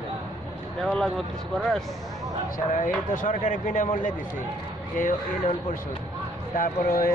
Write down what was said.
দেওয়া লাগবে, কিছু করার। সারা এই তো সরকারি বিনামূল্যে দিছে এই ইউনিয়ন পরিষদ, তারপরে।